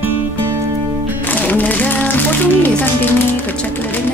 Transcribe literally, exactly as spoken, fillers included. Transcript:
네, 오늘은 뽀송이 유산균이 도착을 했는데.